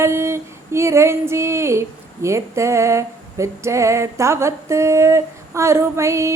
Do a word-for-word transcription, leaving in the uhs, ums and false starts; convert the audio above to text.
இறைஞ்சி ஏத்த பெற்ற தவத்து அருமை.